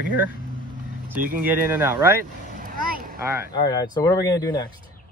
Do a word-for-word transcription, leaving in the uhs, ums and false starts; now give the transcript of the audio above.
Here, so you can get in and out, right? Right. All right. All right, all right. So what are we gonna do next?